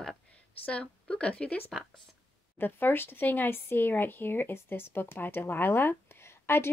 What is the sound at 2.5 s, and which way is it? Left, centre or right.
Speech, left.